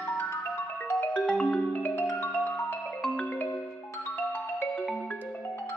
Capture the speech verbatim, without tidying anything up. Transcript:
(no speech)